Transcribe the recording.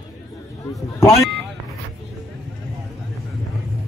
Point.